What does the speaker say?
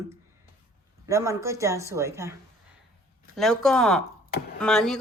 แล้วมันก็จะสวยค่ะ แล้วก็ มานี่